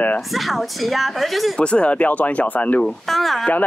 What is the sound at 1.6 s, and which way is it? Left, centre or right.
Speech, centre.